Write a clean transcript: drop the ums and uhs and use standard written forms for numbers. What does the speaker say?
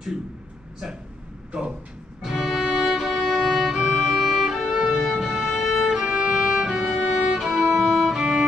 2, set, go.